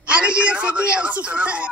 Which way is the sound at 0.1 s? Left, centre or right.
Right.